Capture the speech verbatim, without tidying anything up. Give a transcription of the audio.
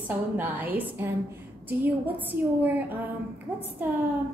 So nice. And do you, what's your, um, what's the